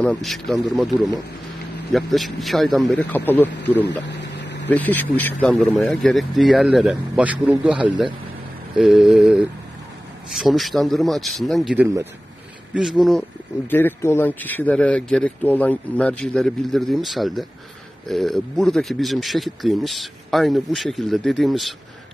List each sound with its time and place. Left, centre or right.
0.0 s speech: centre
4.1 s a sound: left
4.6 s speech: centre
13.7 s speech: centre